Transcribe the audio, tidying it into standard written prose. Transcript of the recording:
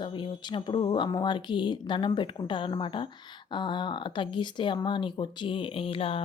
అవి వచ్చినప్పుడు అమ్మవారికి దండం పెట్టుకుంటారనమాట. తగ్గిస్తే అమ్మ నీకు వచ్చి ఇలా.